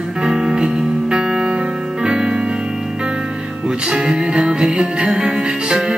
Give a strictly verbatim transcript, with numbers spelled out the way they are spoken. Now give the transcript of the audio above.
病。我知道被疼是。